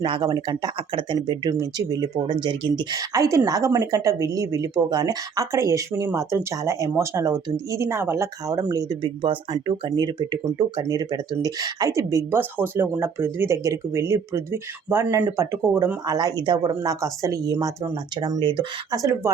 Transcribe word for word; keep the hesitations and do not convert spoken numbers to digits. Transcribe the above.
నాగమణికంఠ అక్కడ తన బెడ్రూమ్ నుంచి వెళ్ళిపోవడం జరిగింది. అయితే నాగమణికంఠ వెళ్ళి వెళ్ళిపోగానే అక్కడ యశ్విని మాత్రం చాలా ఎమోషనల్ అవుతుంది. ఇది నా వల్ల కావడం లేదు బిగ్ బాస్ అంటూ కన్నీరు పెట్టుకుంటూ కన్నీరు పెడుతుంది. అయితే బిగ్ బాస్ హౌస్లో ఉన్న పృథ్వీ దగ్గరికి వెళ్ళి, పృథ్వీ వాడు నన్ను పట్టుకోవడం అలా ఇదవ్వడం నాకు అస్సలు ఏమాత్రం నచ్చడం లేదు, అసలు.